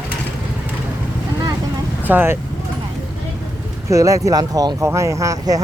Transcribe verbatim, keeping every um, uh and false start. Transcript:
ข้างหน้าใช่ไหม ใช่ ตรงไหน คือแลกที่ร้านทองเขาให้ห้าแค่